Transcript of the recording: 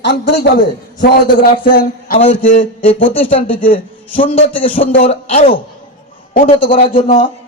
আন্তরিকভাবে সহযোগিতা করে আসছেন আমাদেরকে এই প্রতিষ্ঠানটিকে সুন্দর থেকে সুন্দর আরও উন্নত করার জন্য।